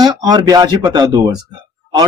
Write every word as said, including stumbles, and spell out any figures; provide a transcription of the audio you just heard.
और ब्याज ही पता है दो वर्ष का। और।